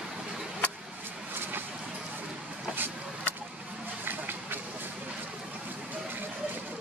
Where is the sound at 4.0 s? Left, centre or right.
Right.